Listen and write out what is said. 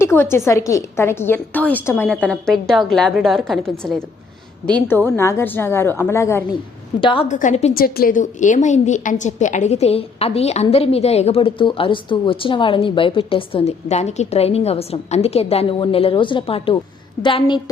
ఇంటికి వచ్చేసరికి తనకి ఎంతో ఇష్టమైన తన పెట్ డాగ్ లాబ్రడార్ కనిపించలేదు. దీంతో నాగార్జున గారు అమలా గారిని డాగ్ కనిపించట్లేదు, ఏమైంది అని చెప్పి అడిగితే అది అందరి మీద ఎగబడుతూ అరుస్తూ వచ్చిన వాళ్ళని భయపెట్టేస్తుంది. దానికి ట్రైనింగ్ అవసరం, అందుకే దాన్ని ఓ నెల రోజుల పాటు దాన్ని